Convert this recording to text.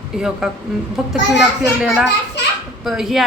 हे का फक्त किडा फिरलेला ही.